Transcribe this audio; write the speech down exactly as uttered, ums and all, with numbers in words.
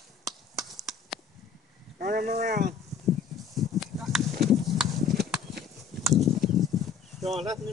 Turn them around. John, that's.